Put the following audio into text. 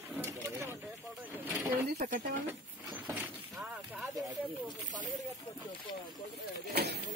ఏముంది కట్టేవాళ్ళు?